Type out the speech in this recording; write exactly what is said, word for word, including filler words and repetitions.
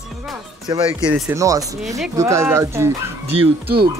Eu gosto. Você vai querer ser nosso? Ele do casal de, de YouTube?